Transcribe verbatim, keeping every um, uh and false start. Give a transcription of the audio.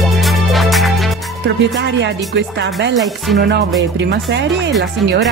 Proprietaria di questa bella X diciannove prima serie è la signora